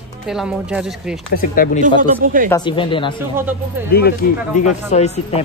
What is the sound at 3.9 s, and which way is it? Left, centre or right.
Speech, left.